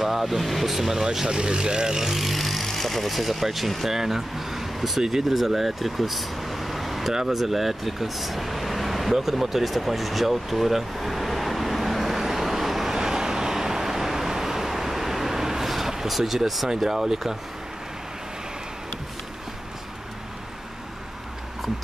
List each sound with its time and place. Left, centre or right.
0.0 s speech: centre
1.2 s speech: right
2.0 s speech: centre
9.1 s vehicle: centre
12.9 s vehicle: centre
16.1 s speech: centre